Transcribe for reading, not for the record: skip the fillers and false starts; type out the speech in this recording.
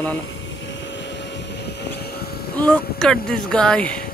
Look at this guy.